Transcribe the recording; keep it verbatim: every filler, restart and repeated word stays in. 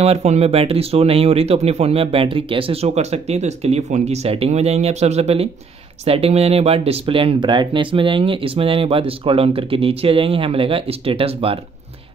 हमारे फ़ोन में battery show नहीं हो रही, तो अपने फ़ोन में आप बैटरी कैसे शो कर सकते हैं, तो इसके लिए फ़ोन की सेटिंग में जाएंगे आप। सबसे पहले सेटिंग में जाने के बाद display and brightness में जाएंगे। इसमें जाने के बाद स्क्रॉल डाउन करके नीचे आ जाएंगे, यहाँ मिलेगा स्टेटस बार।